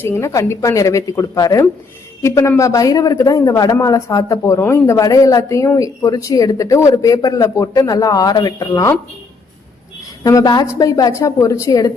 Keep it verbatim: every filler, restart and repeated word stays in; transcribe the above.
கண்டிப்பா நிறைவேற்றி கொடுப்பாரு. இப்போ நம்ம பைரவருக்கு தான் இந்த வடை மாலை சாத்த போறோம். இந்த வடை எல்லாத்தையும் பொரிச்சு எடுத்துட்டு ஒரு பேப்பர்ல போட்டு நல்லா ஆற விட்டுறலாம். நம்ம பேட்ச் பை பேட்சா பொரிச்சு எடுத்து.